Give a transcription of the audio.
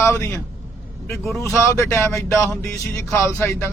دیاں، وی گرو صاحب دے ٹائم ایداں ہوندی سی جی، خالصہ ایداں۔